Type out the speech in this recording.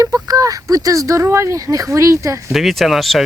Пока, будьте здорові, не хворійте. Дивіться наше.